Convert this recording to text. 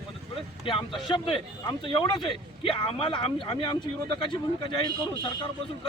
मदत करू. हे आमचा शब्द आहे. आमचं एवढंच आहे की आम्ही आमची विरोधकाची भूमिका जाहीर करून सरकारपासून.